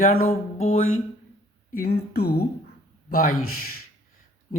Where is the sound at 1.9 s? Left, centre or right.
Left.